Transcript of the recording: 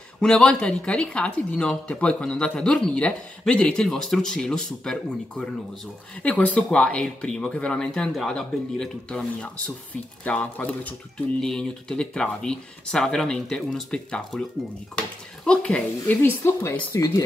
Una volta ricaricati di notte, poi quando andate a dormire, vedrete il vostro cielo super unicornoso. E questo qua è il primo che veramente andrà ad abbellire tutta la mia soffitta. Qua dove c'ho tutto il legno, tutte le travi, sarà veramente uno spettacolo unico. Ok, e visto questo io direi